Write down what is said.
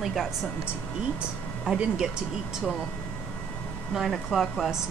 Got something to eat. I didn't get to eat till 9 o'clock last